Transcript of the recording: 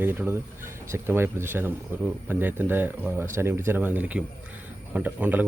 ചെയ്തിട്ടുള്ളത്. ശക്തമായ പ്രതിഷേധം ഒരു പഞ്ചായത്തിന്റെ standing committee chairman നിലയ്ക്കും മണ്ഡലം.